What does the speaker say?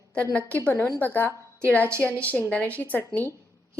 तर नक्की बनवून बघा तिळाची आणि शेंगदाण्याची चटणी. ही.